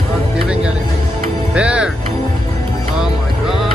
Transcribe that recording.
Not giving anything. Bear! Oh my God.